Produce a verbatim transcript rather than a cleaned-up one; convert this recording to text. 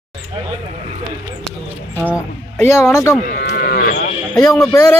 ஐயா வணக்கம். ஐயா உங்கள் பேர்?